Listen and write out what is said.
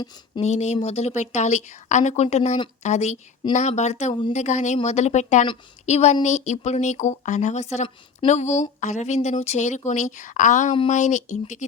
నేనే మొదలు పెట్టాలి అనుకుంటున్నాను. అది నా భర్త ఉండగానే మొదలు పెట్టాను. ఇవన్నీ ఇప్పుడు నీకు అనవసరం. నువ్వు అరవిందను చేరుకొని ఆ అమ్మాయిని ఇంటికి.